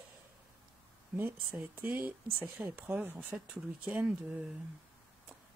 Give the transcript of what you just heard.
Mais ça a été une sacrée épreuve en fait tout le week-end.